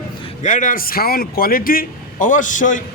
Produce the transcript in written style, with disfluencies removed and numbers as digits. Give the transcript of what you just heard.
গাড়িটার sound quality অবশ্যই।